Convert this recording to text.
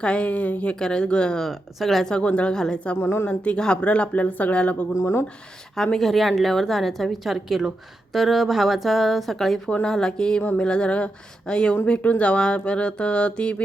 काय हे करायचं, सगळ्याचा गोंधळ घालायचा म्हणून, आणि ती घाबरल आपल्याला सगळ्याला बघून, म्हणून आम्ही घरी आणल्यावर जाण्याचा विचार केलो. तर भावाचा सकाळी फोन आला की मम्मीला जरा येऊन भेटून जावा. परत ती बी.